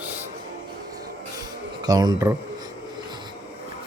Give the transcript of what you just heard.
Counter.